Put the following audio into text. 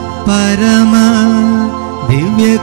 പരമ ദിവ്യ.